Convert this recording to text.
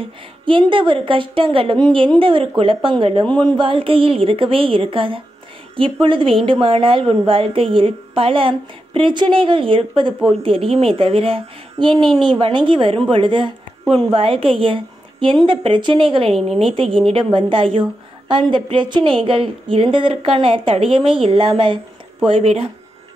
எந்த ஒரு கஷ்டங்களும் எந்த ஒரு குழப்பங்களும் உன் வாழ்க்கையில் இருக்கவே இருக்காது. இப்பொழுது வேண்டுமானால் உன் வாழ்க்கையில் பல பிரச்சனைகள் இருப்பது போல் தெரியுமே தவிர, என்னை நீ வணங்கி வரும் பொழுது உன் வாழ்க்கையில் எந்த பிரச்சனைகளை நீ நினைத்து என்னிடம் வந்தாயோ அந்த பிரச்சனைகள் இருந்ததற்கான தடயமே இல்லாமல் போய்விடும்.